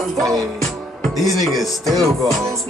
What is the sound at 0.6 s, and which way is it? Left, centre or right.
Music, centre.